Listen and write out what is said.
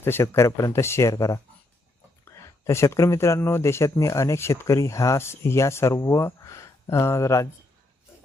शेतकऱ्यापर्यंत share करा. तर शेतकरी मित्रांनो, देशातनी अनेक शेतकरी या सर्व राज.